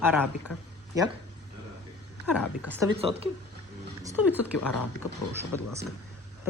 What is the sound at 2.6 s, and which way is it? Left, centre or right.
Speech, centre.